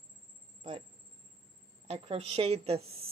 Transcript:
But I crocheted the